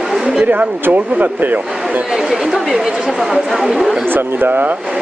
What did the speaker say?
이래 하면 좋을 것 같아요. 네, 이렇게 인터뷰 응해주셔서 감사합니다. 감사합니다.